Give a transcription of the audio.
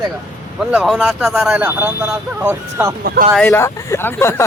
का? म्हणलं भाऊ नाश्ता चारायला, हरामचा नाश्ता खावायचा आयला.